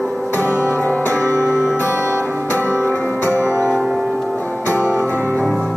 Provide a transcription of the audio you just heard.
(no speech)